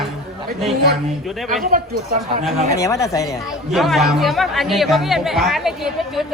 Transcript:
ในการ จุดได้ไหม นะครับ อันนี้มาแต่ใส่เนี่ย เยี่ยมยาม เดี๋ยวว่าอันนี้ผมเรียนไปหาไม่จีบไปจุด